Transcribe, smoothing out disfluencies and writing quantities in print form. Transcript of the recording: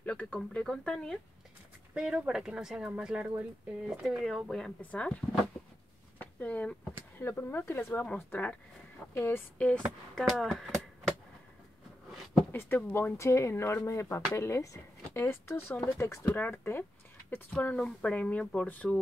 Lo que compré con Tania. Pero para que no se haga más largo este video voy a empezar. Lo primero que les voy a mostrar es este bonche enorme de papeles. Estos son de Texturarte. Estos fueron un premio por su